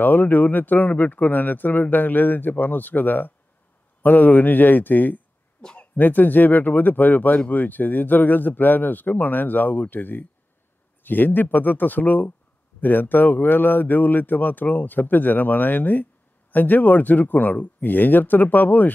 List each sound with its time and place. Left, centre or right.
0.0 s speech: left
5.6 s a sound: centre
5.9 s speech: left